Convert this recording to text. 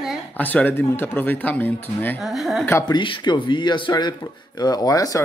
Né? A senhora é de muito aproveitamento, né? O capricho que eu vi, a senhora... Olha, a senhora.